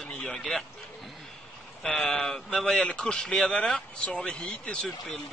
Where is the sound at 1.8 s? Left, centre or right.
Centre.